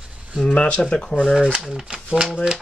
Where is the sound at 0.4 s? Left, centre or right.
Centre.